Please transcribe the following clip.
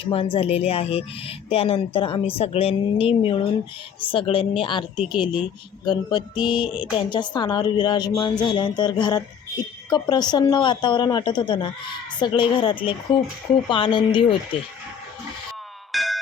झालेले आहे. त्यानंतर आम्ही सगळ्यांनी मिळून सगळ्यांनी आरती केली. गणपती त्यांच्या स्थानावर विराजमान झाल्यानंतर घरात इतकं प्रसन्न वातावरण वाटत होतं ना, सगळे घरातले खूप खूप आनंदी होते.